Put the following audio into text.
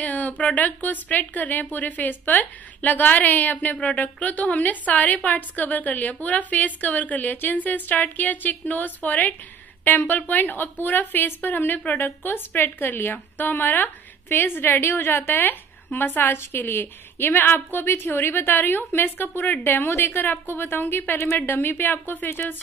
Product को spread कर रहे हैं, पूरे फेस पर लगा रहे हैं अपने प्रोडक्ट को, तो हमने सारे पार्ट्स कवर कर लिया, पूरा फेस कवर कर लिया। चिन से स्टार्ट किया, cheek, nose, forehead, temple point और पूरा फेस पर हमने प्रोडक्ट को स्प्रेड कर लिया। तो हमारा फेस रेडी हो जाता है मसाज के लिए। ये मैं आपको अभी थ्योरी बता रही हूँ, मैं इसका पूरा डेमो देकर आपको बताऊंगी। पहले मैं डमी पे आपको फेशियल